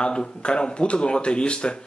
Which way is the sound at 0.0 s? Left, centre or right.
Left.